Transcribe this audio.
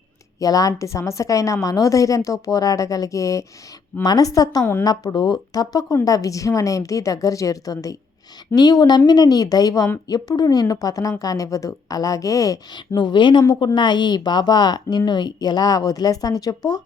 ఎలాంటి సమస్యకైనా మనోధైర్యంతో పోరాడగలిగే మనస్తత్వం ఉన్నప్పుడు తప్పకుండా విజయం అనేది దగ్గర చేరుతుంది. నీవు నమ్మిన నీ దైవం ఎప్పుడు నిన్ను పతనం కానివ్వదు. అలాగే నువ్వే నమ్ముకున్న ఈ బాబా నిన్ను ఎలా వదిలేస్తాను చెప్పు.